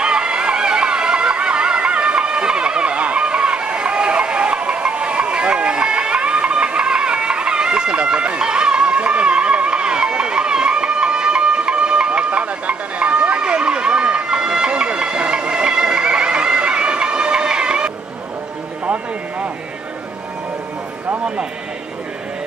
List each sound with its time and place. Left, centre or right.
0.0 s music: centre